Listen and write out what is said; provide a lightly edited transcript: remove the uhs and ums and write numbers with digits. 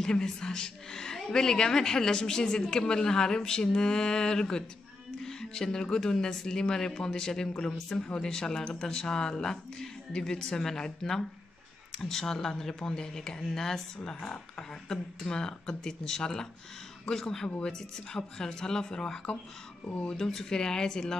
Les messages بالي كاع ما نحلاش، نمشي نزيد نكمل نهاري ونمشي نرقد، نمشي نرقد. والناس اللي ما répondيش عليهم نقول لهم سمحوا لي، ان شاء الله غدا ان شاء الله début de semaine عندنا ان شاء الله ن répondi على كاع الناس قد ما قديت ان شاء الله. نقول لكم حبوباتي تصبحوا بخير وتهلاو في رواحكم ودمتم في رعاية الله.